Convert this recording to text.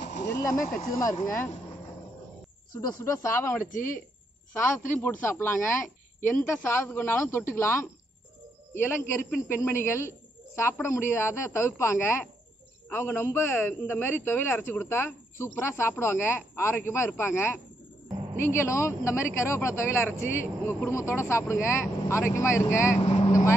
எல்லாமே கச்சிதமாக இருக்குங்க. சுட சுட சாதம் வடித்து சாதத்துலேயும் போட்டு சாப்பிட்லாங்க. எந்த சாதத்துக்கு வேணாலும் தொட்டுக்கலாம். இளங்கெருப்பின் பெண்மணிகள் சாப்பிட முடியாத தவிப்பாங்க. அவங்க ரொம்ப இந்த மாதிரி துவையல் அரைச்சி கொடுத்தா சூப்பராக சாப்பிடுவாங்க, ஆரோக்கியமாக இருப்பாங்க. நீங்களும் இந்த மாதிரி கருவேப்பிலை துவையல் அரைச்சி உங்கள் குடும்பத்தோடு சாப்பிடுங்க, ஆரோக்கியமாக இருங்க. இந்த.